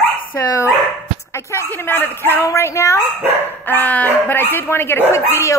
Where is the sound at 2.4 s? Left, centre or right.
Left.